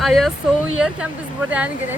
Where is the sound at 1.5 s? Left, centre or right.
Centre.